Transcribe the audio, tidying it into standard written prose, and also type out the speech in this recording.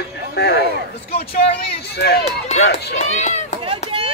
54. Let's go, Charlie. Sammy Bradshaw.